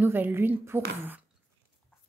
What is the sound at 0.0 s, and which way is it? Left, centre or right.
A woman's voice, right.